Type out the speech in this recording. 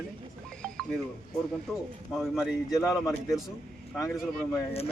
మీరు కోరుకుంటూ మరి ఈ జిల్లాలో మనకి తెలుసు కాంగ్రెస్లో ఇప్పుడు.